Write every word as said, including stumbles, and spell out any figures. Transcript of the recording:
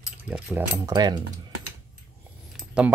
Biar kelihatan keren. Tempat.